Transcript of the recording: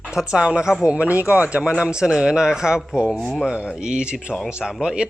ทัดซาวนะครับผมวันนี้ก็จะมานำเสนอนะครับผมE 12 300S